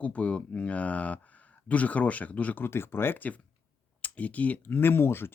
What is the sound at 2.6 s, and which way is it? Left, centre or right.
Speech, left.